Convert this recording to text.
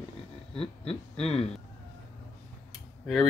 There we